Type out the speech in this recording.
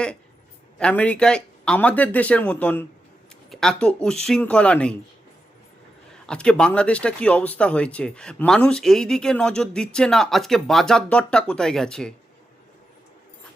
আমেরিকায় আমাদের দেশের মতন এত উচ্ছৃঙ্খলা নেই। আজকে বাংলাদেশটা কি অবস্থা হয়েছে, মানুষ এই দিকে নজর দিচ্ছে না আজকে বাজার দরটা কোথায় গেছে।